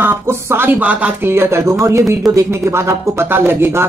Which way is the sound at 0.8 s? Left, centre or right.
Right.